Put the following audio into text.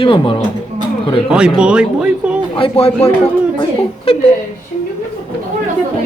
만 마라. 그래. 아, 이뻐 이뻐 이뻐. 아이뻐 아이뻐 아이뻐 아이뻐.